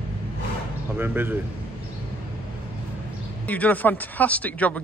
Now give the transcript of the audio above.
I've been busy. You've done a fantastic job of